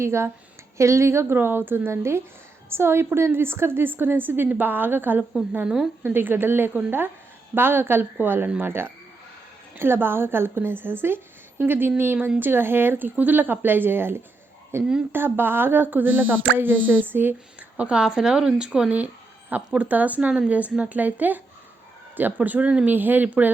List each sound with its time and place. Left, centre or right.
0.0 s a woman's voice: right
0.8 s speech: right
1.9 s a woman's voice: right
5.6 s speech: centre
6.1 s speech: right
17.6 s speech: right
18.0 s speech: centre
18.9 s a sound: right
19.7 s a woman's voice: right